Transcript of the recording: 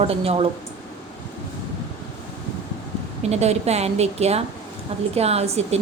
ഉടഞ്ഞോളും. പിന്നെ ഇതൊരു പാൻ വെക്കുക. അതിലേക്ക് ആവശ്യത്തിന്.